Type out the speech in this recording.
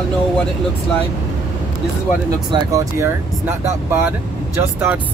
Know what it looks like. This is what it looks like out here. It's not that bad. It just starts.